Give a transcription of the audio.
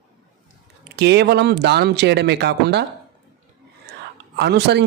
కేవలం దానం చేయడమే కాకుండా.